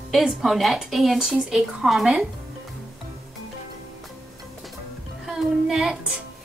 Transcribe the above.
Is Ponette, and she's a common. Ponette.